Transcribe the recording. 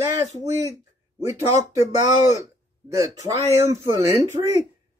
Last week, we talked about the triumphal entry.